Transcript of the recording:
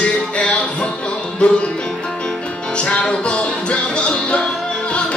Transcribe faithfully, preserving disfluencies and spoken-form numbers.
Out humbug, try to run down the line.